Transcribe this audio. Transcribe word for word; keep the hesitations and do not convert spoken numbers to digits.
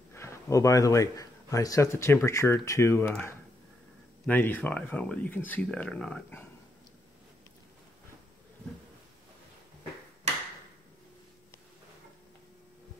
Oh, by the way, I set the temperature to uh, ninety-five. I don't know whether you can see that or not.